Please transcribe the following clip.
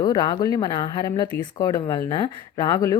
రాగుల్ని మన ఆహారంలో తీసుకోవడం వలన రాగులు